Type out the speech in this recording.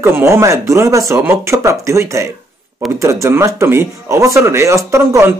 ମୋହମାୟା ଦୂର ହେବା ସହ ମୋକ୍ଷ ପ୍ରାପ୍ତି ହୋଇଥାଏ। ପବିତ୍ର ଜନ୍ମାଷ୍ଟମୀ ଅବସରରେ ଅସ୍ତରଙ୍ଗ।